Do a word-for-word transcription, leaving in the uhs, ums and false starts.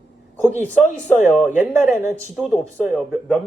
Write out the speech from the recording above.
거기 써 있어요. 옛날에는 지도도 없어요. 몇, 몇